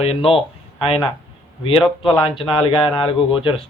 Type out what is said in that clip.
ఎన్నో ఆయన వీరత్వ లాంఛనాలుగా నాలుగు గోచరిస్తాయి.